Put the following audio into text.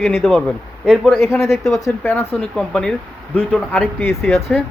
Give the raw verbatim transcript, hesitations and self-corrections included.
নিতে পারবেন। এরপর এখানে দেখতে পাচ্ছেন প্যানাসোনিক কোম্পানির দুই টন আরেকটি এসি আছে।